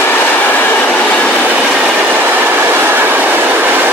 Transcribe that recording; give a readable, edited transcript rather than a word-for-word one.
(no speech)